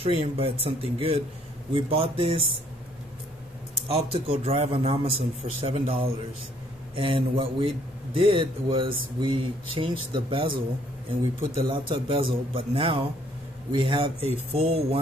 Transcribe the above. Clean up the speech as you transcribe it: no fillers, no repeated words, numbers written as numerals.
Extreme, but something good. We bought this optical drive on Amazon for $7, and what we did was we changed the bezel and we put the laptop bezel, but now we have a full